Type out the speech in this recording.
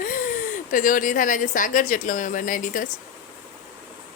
તો જો રીધાને આજે સાગર જેટલો મેં બનાવી દીધો છે.